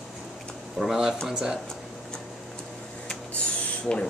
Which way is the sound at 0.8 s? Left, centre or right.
Centre.